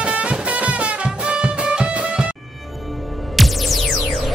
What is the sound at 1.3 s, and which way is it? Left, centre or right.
Music, right.